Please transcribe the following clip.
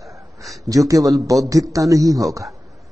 जो केवल बौद्धिकता नहीं होगा।